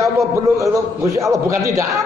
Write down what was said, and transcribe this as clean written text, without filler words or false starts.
Allah, belum Gusti Allah, bukan tidak.